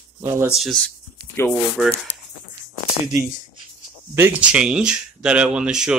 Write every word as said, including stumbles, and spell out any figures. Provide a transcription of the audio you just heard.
Well, let's just go over to the big change that I want to show.